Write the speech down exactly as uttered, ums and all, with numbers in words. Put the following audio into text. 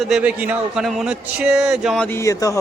দেবে কিনা, ওখানে মনে হচ্ছে জমা দিয়ে যেতে হবে।